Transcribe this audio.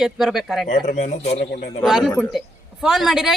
ಎತ್ ಬರ್ಬೇಕು current. Water man ದೋರ್ನಕುಂಟೆಯಿಂದ. Dwaranakunte phone ಮಾಡಿದ್ರೆ.